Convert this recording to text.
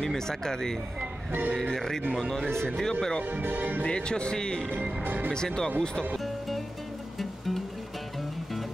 Mí me saca de ritmo, ¿no? En ese sentido, pero de hecho sí me siento a gusto.